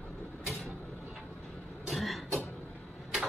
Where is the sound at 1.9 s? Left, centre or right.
Centre.